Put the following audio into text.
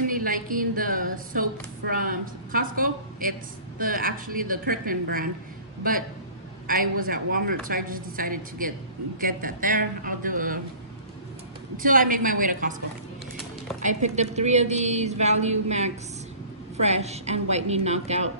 Liking the soap from Costco. It's actually the Kirkland brand, but I was at Walmart, so I just decided to get that there. I'll do a until I make my way to Costco. I picked up 3 of these ValuMax Fresh and Whitening Knockout.